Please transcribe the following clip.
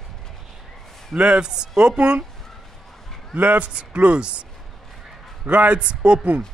Left open, left close, right open.